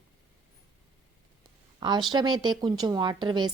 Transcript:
అవసరమైతే కొంచెం వాటర్ వేసి.